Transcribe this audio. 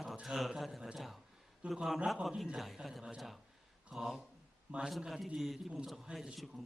ต่อเธอข้าแต่พระเจ้าด้วยความรักความยิ่งใหญ่ข้าแต่พระเจ้า ขอหมายสำคัญที่ดีที่พระองค์ทรงให้ในชีวิตของ